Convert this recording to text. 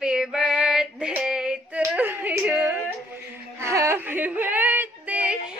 Happy birthday to you. Happy birthday.